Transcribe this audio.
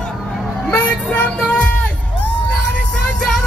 Make some noise! Ladies and